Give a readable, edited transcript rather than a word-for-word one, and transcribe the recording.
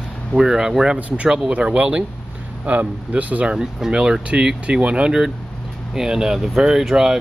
We're having some trouble with our welding. This is our Miller T100, and the VariDrive